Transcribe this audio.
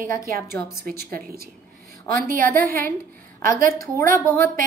कि आप job switch कर लीजिए। On the other hand, अगर थोड़ा बहुत